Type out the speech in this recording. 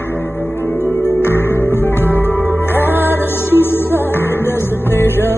At a seaside destination.